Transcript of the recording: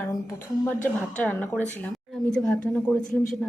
কারণ প্রথমবার যে ভাতটা রান্না করেছিলাম, আমি যে ভাত রান্না করেছিলাম সেটা।